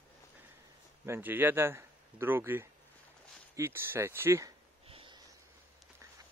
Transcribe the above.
Będzie jeden, drugi i trzeci.